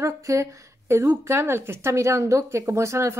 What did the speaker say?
que educan al que está mirando, que como es analfabeto.